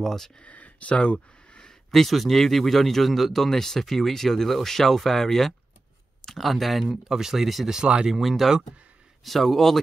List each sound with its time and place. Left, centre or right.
0.0 s speech: centre
0.4 s a sound: left
1.9 s speech: centre
7.8 s speech: right
8.1 s speech: centre